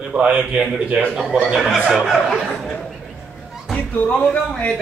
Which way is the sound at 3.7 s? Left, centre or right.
Left.